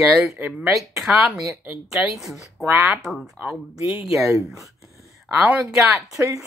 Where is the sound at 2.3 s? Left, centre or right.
Right.